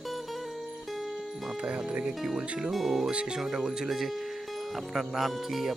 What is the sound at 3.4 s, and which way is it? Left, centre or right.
Speech, centre.